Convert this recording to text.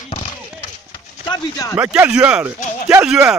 Mais quel joueur! Quel joueur!